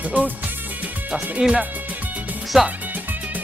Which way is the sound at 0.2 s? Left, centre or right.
Right.